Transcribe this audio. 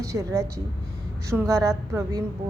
शरीराची शृंगारात प्रवीण.